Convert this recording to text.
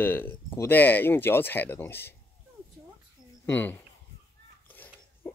古代用脚踩的东西。用脚踩。嗯。